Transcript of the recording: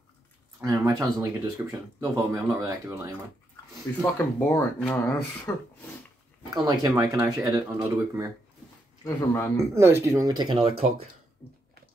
Yeah, my channel's in the link in the description. Don't follow me, I'm not really active on it anymore. He's fucking boring. No. Unlike him, I can actually edit on Adobe Premiere. Listen, man. No, excuse me, I'm gonna take another coke.